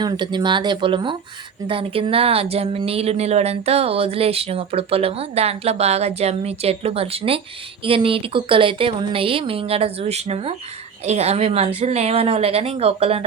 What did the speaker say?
ఉంటుంది మాదే పొలము. దాని కింద జమ్మి నీళ్ళు నిలవడంతో వదిలేసినాము అప్పుడు పొలము. దాంట్లో బాగా జమ్మి చెట్లు మొలిచినాయి. ఇక నీటి కుక్కలు అయితే ఉన్నాయి, మేము కూడా చూసినాము. ఇక అవి మనుషుల్ని ఏమనవులే కానీ ఇంకా ఒక్కళ్ళని.